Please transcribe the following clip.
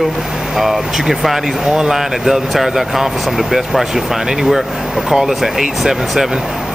But you can find these online at dubsandtires.com for some of the best prices you'll find anywhere, or call us at 877-477-0000.